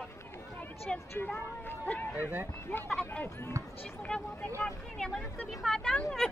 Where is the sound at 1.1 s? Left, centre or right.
Left.